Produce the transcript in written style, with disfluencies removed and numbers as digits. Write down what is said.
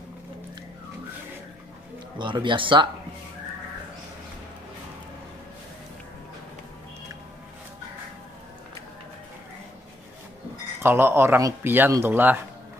Luar biasa. Kalau orang pian tuh lah.